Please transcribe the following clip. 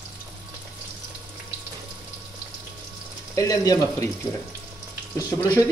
E le andiamo a friggere. Questo procedimento.